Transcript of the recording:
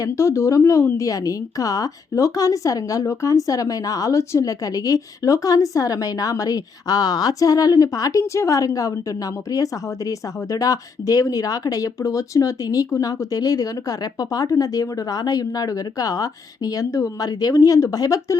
ఎంతో దూరంలో ఉంది అని ఇంకా లోకానుసారంగా లోకానుసారమైన ఆలోచనలు కలిగి లోకానుసారమైన మరి ఆ ఆచారాలను పాటించే వారంగా ఉంటున్నాము. ప్రియ సహోదరి సహోదరుడా, దేవుని రాకడ ఎప్పుడు వచ్చునో నీకు నాకు తెలియదు గనుక రెప్పపాటున దేవుడు రానై ఉన్నాడు గనుక నీ యందు మరి దేవుని యందు భయభక్తులు.